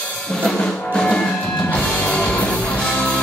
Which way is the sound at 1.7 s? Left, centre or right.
Left.